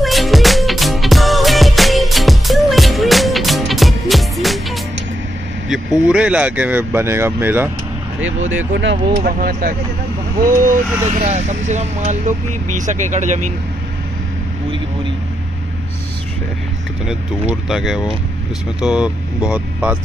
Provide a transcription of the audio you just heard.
ये पूरे इलाके में बनेगा मेला। अरे वो देखो ना, वो वहां तक, वो जो दिख रहा है, कम से कम मान लो कि 20 एकड़ जमीन पूरी की पूरी। कितने दूर तक है वो, इसमें तो बहुत पास।